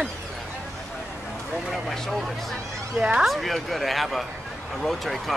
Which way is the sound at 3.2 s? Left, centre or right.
Centre.